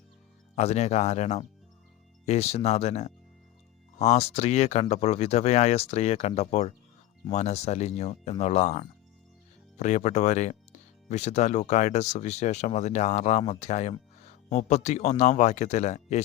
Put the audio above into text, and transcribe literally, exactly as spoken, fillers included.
അതിന് കാരണം യേശുനാഥന് ആ സ്ത്രീയെ കണ്ടപ്പോൾ, വിധവയായ സ്ത്രീയെ കണ്ടപ്പോൾ മനസ്സലിഞ്ഞു എന്നുള്ളതാണ്. പ്രിയപ്പെട്ടവരെ, വിശുദ്ധ ലൂക്കായുടെ സുവിശേഷം അതിന്റെ ആറാം അധ്യായം മുപ്പത്തി ഒന്നാം വാക്യത്തിൽ.